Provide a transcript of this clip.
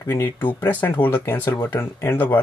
We need to press and hold the cancel button and the